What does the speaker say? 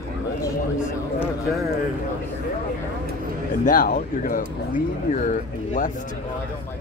Okay. And now you're going to lean your left.